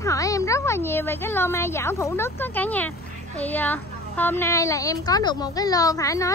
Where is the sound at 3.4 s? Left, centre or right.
Centre.